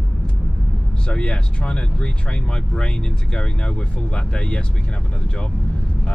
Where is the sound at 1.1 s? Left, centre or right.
Centre.